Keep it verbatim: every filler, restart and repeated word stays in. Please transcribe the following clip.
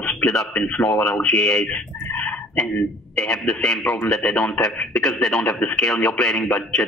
Split up in smaller L G As, and they have the same problem that they don't have, because they don't have the scale and the operating budget.